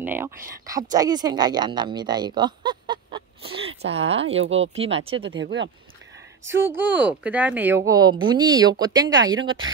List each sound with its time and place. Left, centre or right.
0.0 s speech: centre
4.4 s speech: right
4.7 s speech: right
5.3 s speech: right
6.7 s speech: centre
9.3 s speech: right